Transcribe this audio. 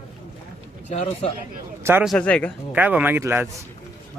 चारोसा. चारोसाचा आहे का? काय भाव मागितला आज?